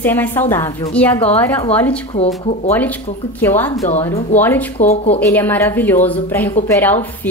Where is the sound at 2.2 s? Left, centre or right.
Left.